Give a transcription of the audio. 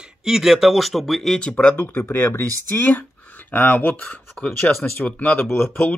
И для того, чтобы эти продукты приобрести, вот в частности, вот надо было получить.